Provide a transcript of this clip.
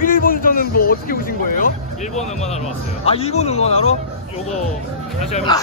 일본전은 뭐 어떻게 오신 거예요? 일본 응원하러 왔어요. 아, 일본 응원하러? 요거 다시 한번.